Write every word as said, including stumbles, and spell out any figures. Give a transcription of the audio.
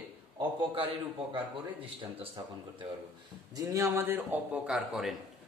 অপকারীর উপকার করে দৃষ্টান্ত স্থাপন করতে পারবো। যিনি আমাদের অপকার করেন।